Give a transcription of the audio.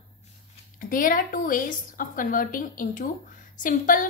There are two ways of converting into simple.